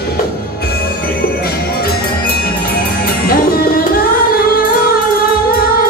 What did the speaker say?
La la la la la.